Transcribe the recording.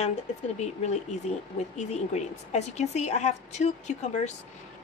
And it's going to be really easy with easy ingredients. As you can see, I have 2 cucumbers.